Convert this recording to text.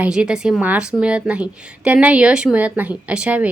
पाहिजे तसे मार्क्स मिळत नाही, त्यांना यश मिळत नाही. अशा वेळी.